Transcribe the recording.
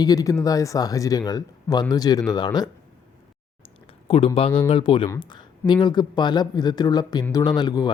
അംഗീകരിക്കുന്നതായ സാഹചര്യങ്ങൾ വന്നു ചേരുന്നതാണ്. കുടുംബാംഗങ്ങൾ പോലും നിങ്ങൾക്ക് പല വിധത്തിലുള്ള പിന്തുണ നൽകുവാൻ.